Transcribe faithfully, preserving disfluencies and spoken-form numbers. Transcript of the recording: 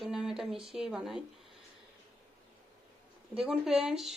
জন্য আমি এটা মিশিয়েই বানাই। দেখুন ফ্রেন্ডস।